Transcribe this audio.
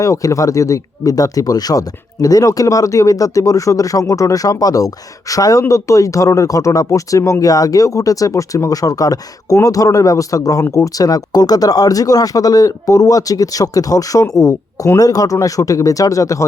অখিল ভারতীয় বিদ্যার্থী পরিষদ। এদিন অখিল ভারতীয় বিদ্যার্থী পরিষদের সংগঠনের সম্পাদক সায়ন দত্ত এই ধরনের ঘটনা পশ্চিমবঙ্গে আগেও ঘটেছে, পশ্চিমবঙ্গ সরকার কোনো ধরনের ব্যবস্থা গ্রহণ করছে না। কলকাতার আরজিকর হাসপাতালের পড়ুয়া চিকিৎসককে ধর্ষণ ও খুনের ঘটনায় সঠিক বিচার যাতে হয়।